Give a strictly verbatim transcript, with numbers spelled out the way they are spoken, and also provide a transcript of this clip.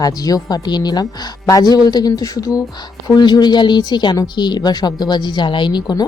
বাজিও ফাটিয়ে নিলাম। বাজি বলতে কিন্তু শুধু ফুলঝুরি জ্বালিয়েছি, কেন কি এবার শব্দবাজি জ্বালাইনি কোনো।